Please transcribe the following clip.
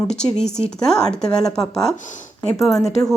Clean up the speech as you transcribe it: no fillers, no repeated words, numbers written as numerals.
முடித்து வீசிட்டு தான் அடுத்த வேலை பார்ப்பா. இப்போ வந்துட்டு.